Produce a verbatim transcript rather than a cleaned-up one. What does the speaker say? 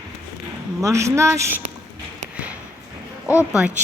Можна ж. Опа.